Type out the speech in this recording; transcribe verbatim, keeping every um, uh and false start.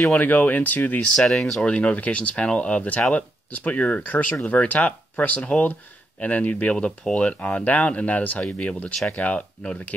You want to go into the settings or the notifications panel of the tablet. Just put your cursor to the very top, press and hold, and then you'd be able to pull it on down, and that is how you'd be able to check out notifications.